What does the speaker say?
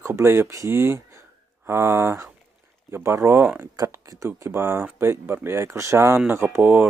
Khublei ïa phi ha ïa baroh kat kito kiba peit bad ïai kyrshan na ka por.